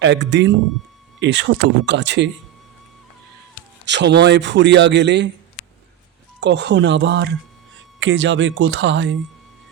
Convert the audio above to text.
একদিন এসো তবু কাছে। সময় ফুরিয়া গেলে কখন আবার কে যাবে কোথায়?